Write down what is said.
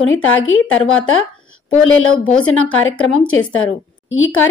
తాగి తర్వాత పోలేలో భోజన కార్యక్రమం చేస్తారు. ఈ